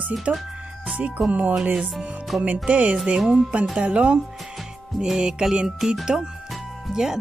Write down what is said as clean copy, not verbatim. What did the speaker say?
Sí, como les comenté, es de un pantalón de calientito, ya.